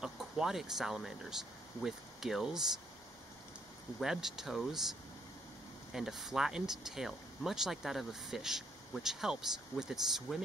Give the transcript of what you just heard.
Aquatic salamanders with gills, webbed toes, and a flattened tail, much like that of a fish, which helps with its swimming.